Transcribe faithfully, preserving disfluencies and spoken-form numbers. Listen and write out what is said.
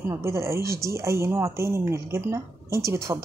البيضة القريش دي اي نوع تاني من الجبنة انت بتفضلي.